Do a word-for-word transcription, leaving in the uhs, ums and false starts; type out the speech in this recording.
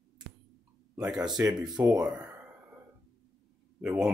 Like I said before, there won't